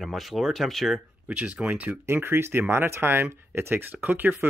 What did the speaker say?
a much lower temperature, which is going to increase the amount of time it takes to cook your food.